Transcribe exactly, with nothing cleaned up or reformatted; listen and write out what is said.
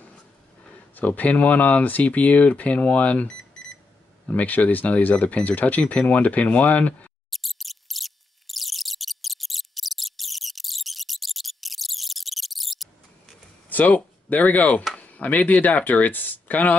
So pin one on the C P U to pin one, and make sure these none of these other pins are touching. Pin one to pin one. So there we go. I made the adapter. It's kinda